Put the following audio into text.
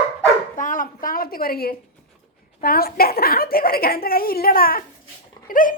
താളത്തി കുരങ്ങ്. താളത്തി കുരങ്ങ എന്റെ കൈ ഇല്ലടാ. ഇടാ.